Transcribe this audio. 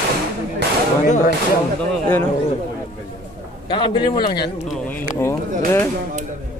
Remembrance yan. Ayan oh. Kakabili mo lang yan? Oo. Eh.